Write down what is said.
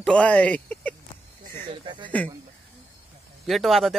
Toy पेटव आता.